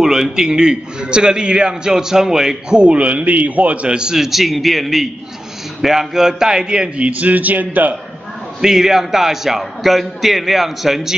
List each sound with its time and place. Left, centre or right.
0.0 s a man's voice: centre
2.8 s a man's voice: right
7.1 s speech: right
8.5 s a man's voice: centre